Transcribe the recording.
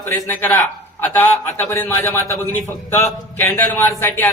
प्रयत्न करा. आतापर्यंत माझ्या माता भगिनी फक्त कॅन्डल मार्च साठी.